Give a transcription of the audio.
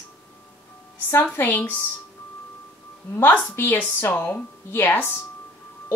Some things must be assumed, yes.